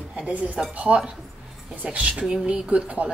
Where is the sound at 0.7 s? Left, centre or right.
Right.